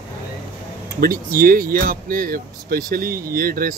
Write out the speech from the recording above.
But ये आपने specially ये ड्रेस।